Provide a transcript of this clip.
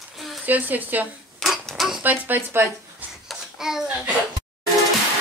Все, все, все. Спать, спать, спать.